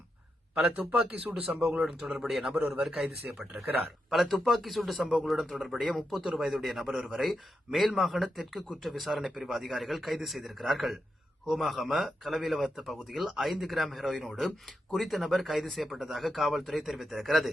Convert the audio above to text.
பல துப்பாக்கி சூடு சம்பவங்களுடன் தொடர்புடைய நபர் ஒருவர் கைது செய்யப்பட்டிருக்கிறார். பல துப்பாக்கி சூடு சம்பவங்களுடன் தொடர்புடைய 31 வயதுடைய நபர் ஒருவரை மேல் மாகாண தெற்கு குற்ற விசாரணை பிரிவு அதிகாரிகள் கைது செய்திருக்கிறார்கள். ஹோமாகம கலவிலவத்த பகுதியில் 5 கிராம் ஹெரோயினோடு குறித்த நபர் கைது செய்யப்பட்டதாக காவல்துறை தெரிவித்திருக்கிறது.